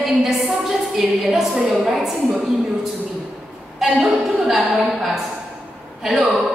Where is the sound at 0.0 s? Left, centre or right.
Centre.